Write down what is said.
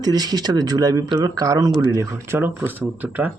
30 খ্রিস্টাব্দে জুলাই বিপ্লবের কারণগুলি লেখো। চলো প্রশ্ন উত্তরটা।